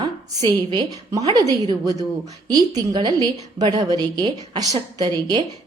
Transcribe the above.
ಸೇವೆ ಮಾಡದೇ ಇರುವುದು. ಈ ತಿಂಗಳಲ್ಲಿ ಬಡವರಿಗೆ, ಅಶಕ್ತರಿಗೆ.